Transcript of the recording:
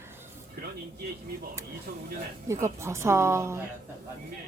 그런 인기에 힘입어 2005년엔 이거 버섯. 국내.